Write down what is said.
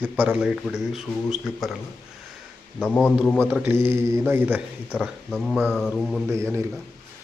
ಸ್ಲಿಪ್ಪರೆಲ್ಲ ಇಟ್ಬಿಟ್ಟಿದ್ದೀವಿ, shoe ಸ್ಲಿಪ್ಪರೆಲ್ಲ. ನಮ್ಮ ಒಂದು room ಹತ್ರ ಕ್ಲೀನಾಗಿದೆ ಈ ಥರ. ನಮ್ಮ ರೂಮ್ ಮುಂದೆ ಏನಿಲ್ಲ.